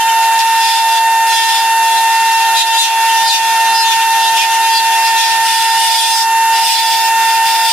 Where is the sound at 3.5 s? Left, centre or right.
Centre.